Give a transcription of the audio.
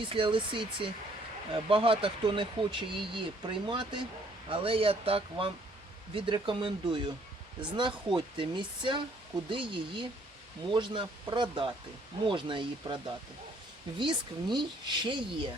Після лисиці багато хто не хоче її приймати, але я так вам відрекомендую. Знаходьте місця, куди її можна продати. Можна її продати. Віск в ній ще є.